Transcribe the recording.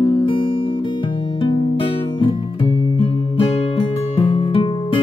(no speech)